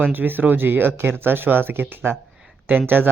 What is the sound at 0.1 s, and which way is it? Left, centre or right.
Speech, right.